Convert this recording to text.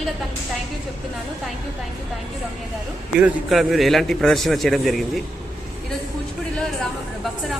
తనకు thank you చెప్తున్నాను. Thank you, thank you, thank you Ramya గారు. ఈరోజు ఇక్కడ మీరు ఎలాంటి ప్రదర్శన చేయడం జరిగింది? ఈరోజు కూచిపూడిలో భక్త.